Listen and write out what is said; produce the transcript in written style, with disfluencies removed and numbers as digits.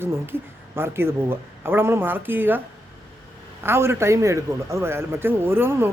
നോക്കി മാർക്ക് ചെയ്ത് പോവുക. അവിടെ നമ്മൾ മാർക്ക് ചെയ്യുക, ആ ഒരു ടൈമേ എടുക്കുകയുള്ളൂ. അത് മറ്റേ ഓരോന്നും.